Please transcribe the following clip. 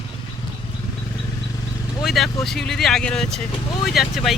ওই দেখো শিউলিদি আগে রয়েছে, ওই যাচ্ছে বাইক।